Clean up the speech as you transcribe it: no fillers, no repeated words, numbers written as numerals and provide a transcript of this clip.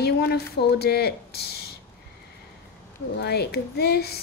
You want to fold it like this.